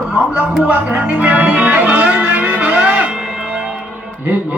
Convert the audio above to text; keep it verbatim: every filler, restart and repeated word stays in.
નામ લખું આ ઘરની મેલડી. ભલે મેલડી ભલે. હે.